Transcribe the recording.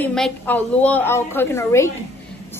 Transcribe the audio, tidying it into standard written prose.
We make our lua, our coconut rig.